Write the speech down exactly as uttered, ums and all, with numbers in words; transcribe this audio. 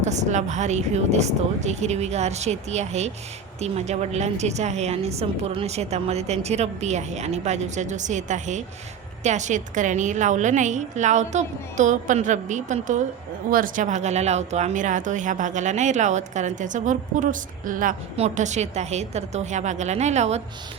कसला भारी व्ह्यू दिसतो. जे हिरवीगार शेती आहे ती माझ्या वडिलांचीच आहे आणि संपूर्ण शेतामध्ये त्यांची रब्बी आहे. आणि बाजूचा जो शेत आहे त्या शेतकऱ्यांनी लावलं नाही, लावतो तो पण रब्बी, पण तो वरच्या भागाला लावतो. आम्ही राहतो ह्या भागाला नाही लावत, कारण त्याचं भरपूर ला मोठं शेत आहे, तर तो ह्या भागाला नाही लावत.